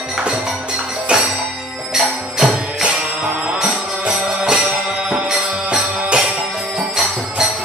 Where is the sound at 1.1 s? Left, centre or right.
Right.